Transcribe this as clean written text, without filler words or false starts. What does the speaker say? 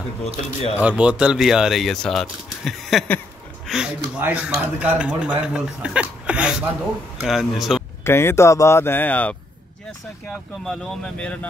बोतल भी आ और बोतल भी आ रही है साथ। वॉइस बंद कर, मुड़ मैं बोल सकता, वॉइस बंद हो। हाँ जी, कहीं तो आबाद हैं आप। जैसा कि आपको मालूम है, मेरा नाम।